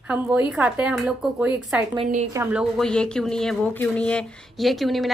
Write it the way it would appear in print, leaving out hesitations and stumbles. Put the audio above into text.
हम वही खाते हैं। हम लोग को कोई एक्साइटमेंट नहीं है कि हम लोगों को ये क्यों नहीं है, वो क्यों नहीं है, ये क्यों नहीं मिला।